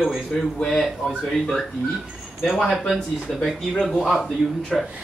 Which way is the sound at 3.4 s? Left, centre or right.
Centre.